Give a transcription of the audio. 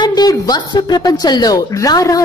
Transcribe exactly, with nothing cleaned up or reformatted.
Branded వస్త్ర ప్రపంచంలో రారా.